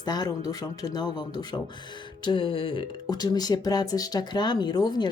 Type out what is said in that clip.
Starą duszą, czy nową duszą, czy uczymy się pracy z czakrami również.